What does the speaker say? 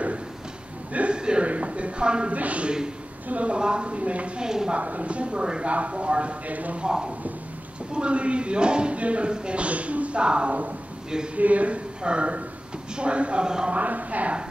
This theory is contradictory to the philosophy maintained by the contemporary gospel artist Edwin Hawkins, who believes the only difference in the two styles is his, her choice of the harmonic path.